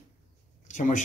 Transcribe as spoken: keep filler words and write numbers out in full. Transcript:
Çamaşır.